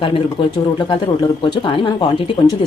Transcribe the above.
మీద రుబ్బుకోవచ్చు, రోట్లో కాలితే రోట్లో రుబ్బుకోవచ్చు. కానీ మనం క్వాంటిటీ కొంచెం.